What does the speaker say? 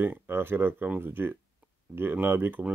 آخركم جئنا بكم.